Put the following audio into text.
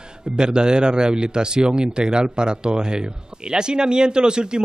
Verdadera rehabilitación integral para todos ellos. El hacinamiento en los últimos